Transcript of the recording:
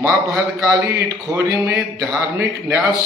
मां भद्रकाली इटखोरी में धार्मिक न्यास।